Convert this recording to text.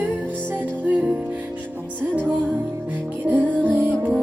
Cette rue, je pense à toi qui ne répond.